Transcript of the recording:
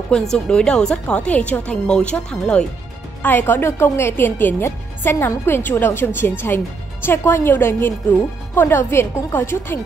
Quân dụng đối đầu rất có thể trở thành mấu chốt thắng lợi. Ai có được công nghệ tiên tiến nhất sẽ nắm quyền chủ động trong chiến tranh. Trải qua nhiều đời nghiên cứu, Hồn Đạo Viện cũng có chút thành.